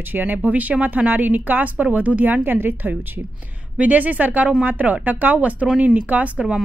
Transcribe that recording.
છે અને ભવિષ્યમાં થનારી નિકાસ પર વધુ ધ્યાન કેન્દ્રિત થયું છે. વિદેશી સરકારો માત્ર ટકાઉ વસ્ત્રોની નિકાસ કરવા.